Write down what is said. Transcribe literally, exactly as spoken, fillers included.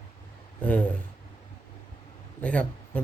เออ นะครับมัน